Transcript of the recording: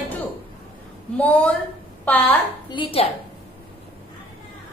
2 mole per litre.